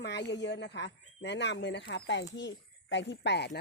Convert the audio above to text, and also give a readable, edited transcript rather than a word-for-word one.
ไม้เยอะๆนะคะ แนะนำเลยนะคะ แปลงที่8นะ